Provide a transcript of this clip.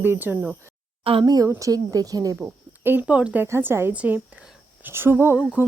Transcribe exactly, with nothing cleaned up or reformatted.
জন্য আমিও ঠিক দেখে নেব। এরপর দেখা যায় যে শুভ ঘুম।